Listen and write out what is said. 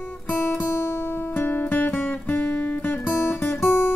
(no speech)